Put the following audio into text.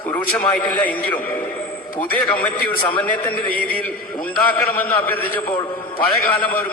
രൂക്ഷമായിട്ടില്ല എങ്കിലും പുതിയ കമ്മിറ്റി ഒരു സമന്വയത്തിന്റെ രീതിയിൽ ഉണ്ടാക്കണമെന്ന് അഭ്യർത്ഥിച്ചപ്പോൾ പഴയകാലം അവർ.